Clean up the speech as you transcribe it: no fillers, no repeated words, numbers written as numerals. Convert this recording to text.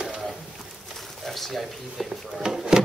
FCIP thing for our.